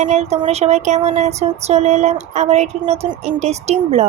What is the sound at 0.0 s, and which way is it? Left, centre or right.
Speech, right.